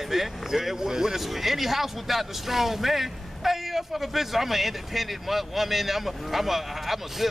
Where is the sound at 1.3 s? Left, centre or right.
Centre.